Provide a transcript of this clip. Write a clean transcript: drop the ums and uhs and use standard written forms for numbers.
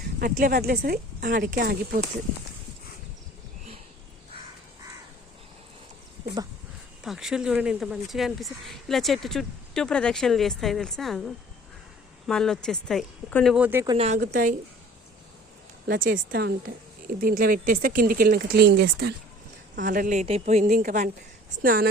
అట్లే వదిలేస్తుంది, ఆడికే ఆగిపోతుంది. అబ్బా పక్షులు చూడండి ఎంత మంచిగా అనిపిస్తుంది. ఇలా చెట్టు చుట్టూ ప్రదక్షిణలు చేస్తాయి తెలుసా, మళ్ళీ వచ్చేస్తాయి. కొన్ని పోతే కొన్ని ఆగుతాయి, అలా చేస్తూ ఉంటాయి. దీంట్లో పెట్టేస్తే కిందికి వెళ్ళినాక క్లీన్ చేస్తాను. ఆల్రెడీ లేట్ అయిపోయింది. ఇంకా స్నానం.